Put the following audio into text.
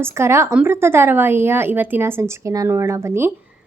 ನಮಸ್ಕಾರ. ಅಮೃತ ಧಾರಾವಾಹಿಯ ಇವತ್ತಿನ ಸಂಚಿಕೆನ ನೋಡೋಣ ಬನ್ನಿ.